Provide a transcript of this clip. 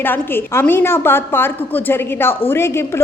చేయడానికి అమీనాబాద్ పార్కుకు జరిగిన ఊరేగింపులో.